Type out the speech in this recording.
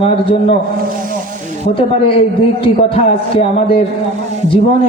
জন্য হতে পারে এই দুইটি কথা আজকে আমাদের জীবনে।